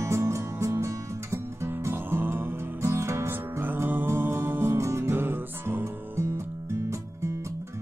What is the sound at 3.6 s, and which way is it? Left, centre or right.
Music, right.